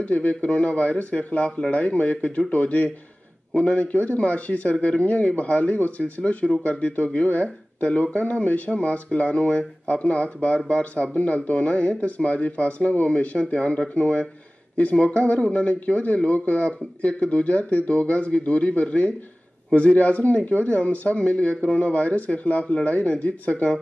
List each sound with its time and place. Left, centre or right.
0.0 s speech: left